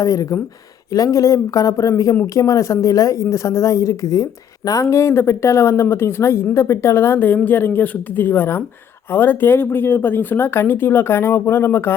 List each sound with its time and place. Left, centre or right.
0.0 s speech: left